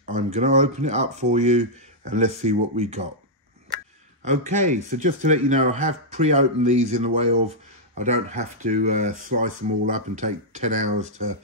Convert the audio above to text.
I'm going to open it up for you and let's see what we got. Okay, so just to let you know, I have pre-opened these in the way of I don't have to slice them all up and take 10 hours to